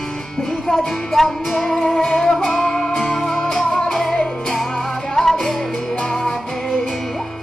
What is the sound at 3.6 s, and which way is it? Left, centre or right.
Music, centre.